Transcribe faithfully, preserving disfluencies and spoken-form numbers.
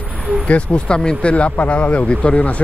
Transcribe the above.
Que es justamente la parada de Auditorio Nacional.